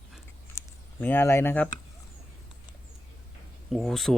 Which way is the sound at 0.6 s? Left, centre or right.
Centre.